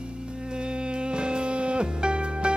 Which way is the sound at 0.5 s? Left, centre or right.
Right.